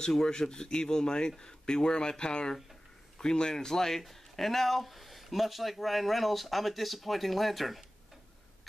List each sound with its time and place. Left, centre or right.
0.2 s speech: left; by 7.8 s centre